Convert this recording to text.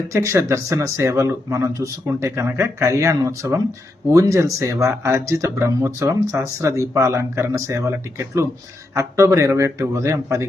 ప్రత్యక్ష దర్శన సేవలు మనం చూసుకుంటే కనుక కళ్యాణోత్సవం, ఊంజల్ సేవ, అర్జిత బ్రహ్మోత్సవం, సహస్ర దీపాలంకరణ సేవల టికెట్లు అక్టోబర్ 21 ఉదయం 10